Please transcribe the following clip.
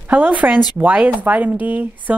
Hello friends, why is vitamin D so